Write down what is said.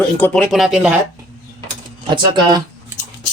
Incorporate po natin lahat. At saka,